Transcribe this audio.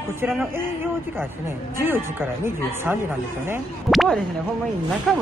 こちらの営業時間ですね、10時から23時なんですよね。ここはですね、ほんまに中村。